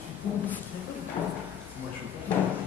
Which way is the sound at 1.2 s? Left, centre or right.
Centre.